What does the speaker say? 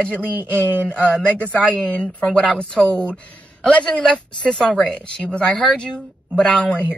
Allegedly, in Meg Thee Stallion, from what I was told, allegedly left sis on read. She was like, I heard you, but I don't want to hear.